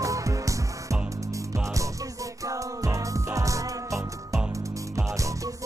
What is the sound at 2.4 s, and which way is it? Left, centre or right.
Music, right.